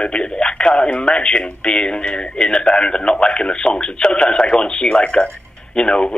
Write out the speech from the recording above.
I can't imagine being in a band and not liking the songs. And sometimes I go and see like a, you know,